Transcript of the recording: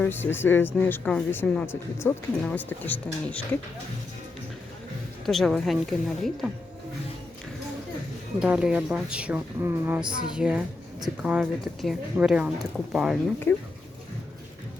Ось знижка 18% на ось такі штанішки. Дуже легенькі на літо. Далі я бачу, у нас є цікаві такі варіанти купальників.